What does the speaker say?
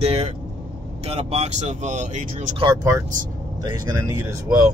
There, got a box of Adriel's car parts that he's gonna need as well.